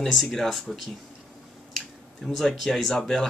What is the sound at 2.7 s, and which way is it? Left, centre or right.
Speech, centre.